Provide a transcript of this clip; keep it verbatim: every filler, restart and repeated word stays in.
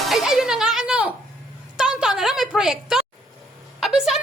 Ay, ayun na nga ano. Taon-taon na lang may proyekto. Abi, saan?